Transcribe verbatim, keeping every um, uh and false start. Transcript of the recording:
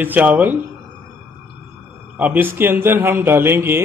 चावल। अब इसके अंदर हम डालेंगे।